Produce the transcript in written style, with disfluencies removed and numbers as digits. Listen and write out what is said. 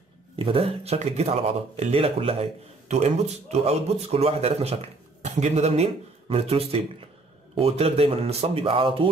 يبقى ده شكل ال gate على بعضها، الليلة كلها اهي، two inputs، two outputs، كل واحد عرفنا شكله. جبنا ده منين؟ من ال truth table. وقلت لك دايما ان ال sum بيبقى على طول.